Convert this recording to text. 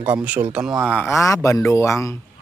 Kamu Sultan mah ban doang.